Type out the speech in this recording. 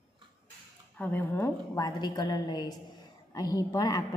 હવે હું વાદળી કલર લઈશ. અહીં પણ.